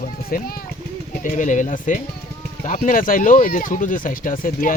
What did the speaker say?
পারতেছেন, এটা অ্যাভেলেবেল আছে। তো আপনারা চাইলেও এই যে ছোটো যে সাইজটা আছে 2।